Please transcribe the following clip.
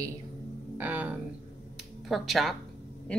Pork chop.